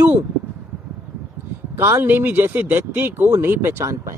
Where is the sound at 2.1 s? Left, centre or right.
Right.